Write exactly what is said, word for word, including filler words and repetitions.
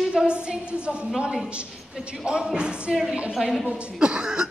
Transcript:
Those centers of knowledge that you aren't necessarily available to.